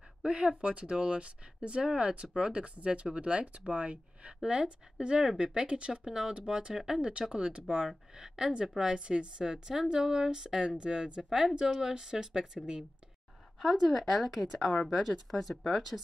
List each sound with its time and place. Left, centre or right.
0.2 s speech: right
8.2 s speech: centre
8.8 s speech: right
11.2 s speech: centre
13.6 s speech: centre